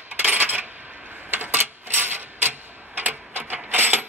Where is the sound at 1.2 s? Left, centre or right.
Right.